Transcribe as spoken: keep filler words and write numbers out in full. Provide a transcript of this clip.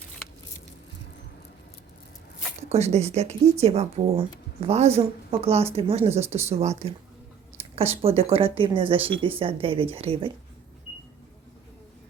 Також десь для квітів або вазу покласти можна застосувати. Кашпо декоративне за шістдесят дев'ять гривень.